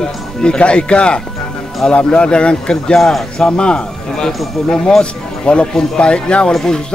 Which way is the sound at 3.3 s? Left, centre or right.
Left.